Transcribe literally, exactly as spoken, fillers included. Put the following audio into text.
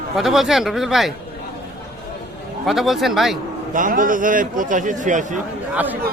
কত বলছেন রফিকুল ভাই? কত বলছেন ভাই? দাম বলতেছে ভাই পঁচাশি ছিয়াশি।